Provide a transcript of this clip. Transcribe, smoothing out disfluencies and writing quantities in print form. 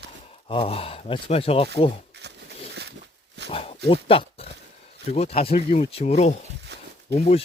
말씀하셔갖고 오딱 그리고 다슬기 무침으로 몸보신.